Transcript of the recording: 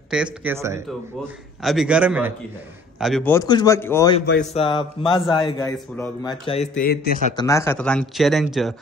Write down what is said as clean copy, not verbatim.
Test कैसा है? तो बहुत अभी गर्म है, बाकी है। अभी बहुत कुछ बाकी। ओए भाई साहब, मजा आएगा इस व्लॉग में। अच्छा, इतने खतरनाक खतरनाक चैलेंज।